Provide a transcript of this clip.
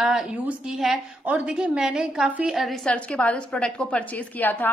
Use की है। और देखिए, मैंने काफी रिसर्च के बाद इस प्रोडक्ट को परचेज किया था।